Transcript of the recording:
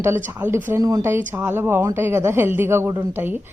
చాలా డిఫరెంట్గా ఉంటాయి, చాలా బాగుంటాయి కదా, హెల్తీగా కూడా ఉంటాయి.